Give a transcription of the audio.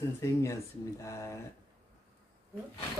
선생이었습니다.